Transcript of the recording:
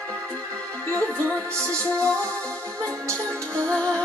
Your voice is warm and tender.